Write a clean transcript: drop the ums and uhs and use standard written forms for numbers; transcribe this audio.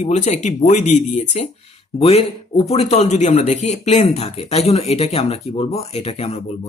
বলেছে? একটি বই দিয়ে দিয়েছে, বইয়ের উপরিতল যদি আমরা দেখি প্লেন থাকে, তাই জন্য এটাকে আমরা কি বলবো? এটাকে আমরা বলবো।